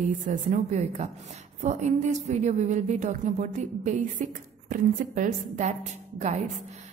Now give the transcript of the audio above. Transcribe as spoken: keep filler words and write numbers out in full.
ലേസേഴ്സിനെ ഉപയോഗിക്കുക. For in this video we will be talking about the basic principles that guides.